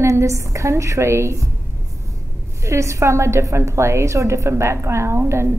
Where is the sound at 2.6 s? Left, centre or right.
Right.